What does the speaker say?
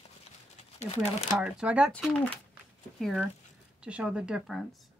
If we have a card. So I got two here to show the difference.